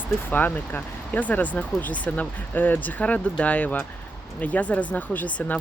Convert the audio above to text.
Стефаника. Я зараз знаходжуся на Джохара Дудаєва. Я зараз знаходжуся на